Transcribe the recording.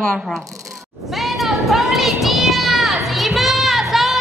Barra. Menos policías y más.